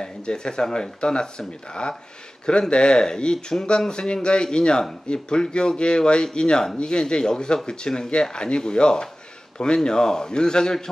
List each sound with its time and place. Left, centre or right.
0.0 s speech: left